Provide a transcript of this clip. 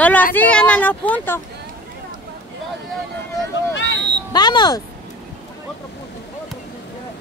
Solo así ganan los puntos. ¡Vamos! Otro punto, otro punto.